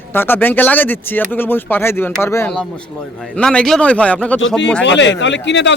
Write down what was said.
টাকা ব্যাংকে লাগিয়ে দিচ্ছি, আপনি মহিষ পাঠাই দিবেন, পারবেন? না না, এগুলো নয় ভাই, আপনাকে তো সব মহিষ যদি বলে তাহলে কিনে দেওয়া।